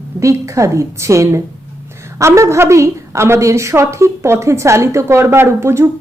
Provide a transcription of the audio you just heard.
দীক্ষা দিচ্ছেন। আমরা ভাবি আমাদের সঠিক পথে চালিত করবার উপযুক্ত।